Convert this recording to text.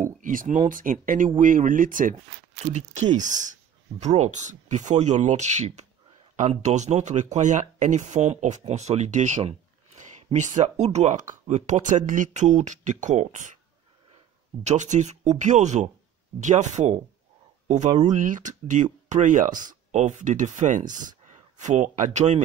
Is not in any way related to the case brought before your lordship and does not require any form of consolidation, Mr. Uduak reportedly told the court. Justice Obiozor therefore overruled the prayers of the defense for adjournment.